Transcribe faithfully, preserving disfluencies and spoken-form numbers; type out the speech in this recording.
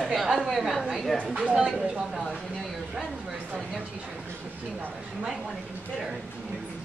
Okay, other way around, right? You're selling for twelve dollars. I know your friends were selling their t-shirts for fifteen dollars. You might wanna consider increasing.